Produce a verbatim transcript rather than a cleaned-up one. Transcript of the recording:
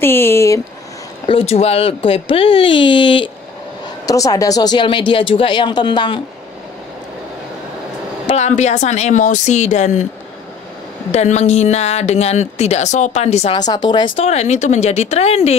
Lo jual gue beli. Terus ada sosial media juga yang tentang pelampiasan emosi dan dan menghina dengan tidak sopan di salah satu restoran itu menjadi trending.